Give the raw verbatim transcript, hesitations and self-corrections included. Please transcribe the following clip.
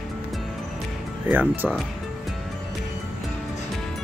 यांचा.